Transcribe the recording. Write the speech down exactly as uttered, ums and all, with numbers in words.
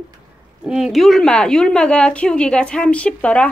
음, 율마, 율마가 키우기가 참 쉽더라.